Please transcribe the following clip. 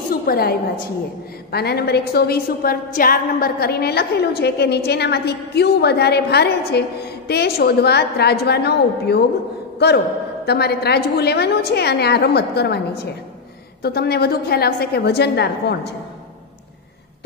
ઉપર આવ્યા છીએ. પાના નંબર 120 ઉપર 4 નંબર કરીને લખેલું છે કે નીચેનામાંથી કયું વધારે ભારે છે તે શોધવા ત્રાજવાનો ઉપયોગ કરો. તમારે ત્રાજવું લેવાનું છે અને આ રમત કરવાની છે, તો તમને વધુ ખ્યાલ આવશે કે વજનદાર કોણ છે.